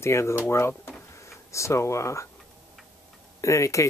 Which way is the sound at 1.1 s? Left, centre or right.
Left.